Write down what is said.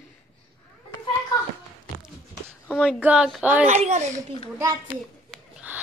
Oh my god, guys. I'm hiding out of the people. That's it.